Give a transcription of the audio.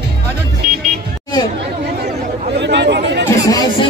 Jaswal Singh.